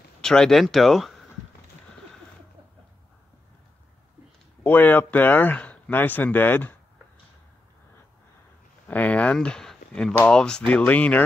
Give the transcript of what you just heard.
Tridento. Way up there, nice and dead. And involves the leaner.